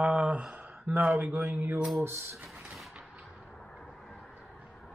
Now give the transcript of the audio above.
Now we're going to use.